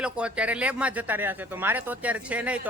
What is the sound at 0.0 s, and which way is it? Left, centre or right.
Speech, centre.